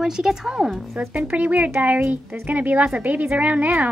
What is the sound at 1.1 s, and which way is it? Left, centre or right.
A child's voice, right.